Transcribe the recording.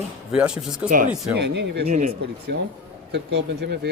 Wyjaśni wszystko z policją. Nie, nie wyjaśnimy z policją, tylko będziemy.